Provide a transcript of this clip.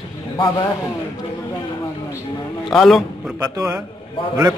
Μπάδα έχουμε. Άλλο. Περπατώ, ε. Βλέπω.